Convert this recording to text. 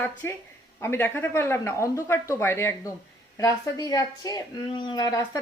যাচ্ছে, আমি দেখাতে পারলাম না, অন্ধকার তো বাইরে একদম। রাস্তা দিয়ে যাচ্ছে, রাস্তা।